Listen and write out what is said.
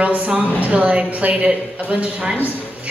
Song till I played it a bunch of times.